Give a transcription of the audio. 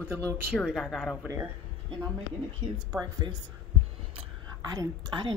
With the little Keurig I got over there. And I'm making the kids breakfast. I didn't.